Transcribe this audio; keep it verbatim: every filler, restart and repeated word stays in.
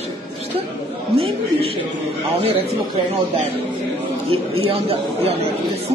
Šta? Nema više. A on je recimo krenuo od devet. I, i onda, ja ne, ja.